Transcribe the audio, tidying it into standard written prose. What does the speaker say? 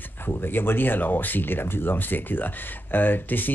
Hoved. Jeg må lige have lov at sige lidt om de ydre omstændigheder. Det.